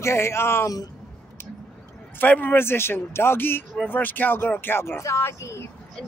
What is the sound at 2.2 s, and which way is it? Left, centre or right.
A man's voice, left.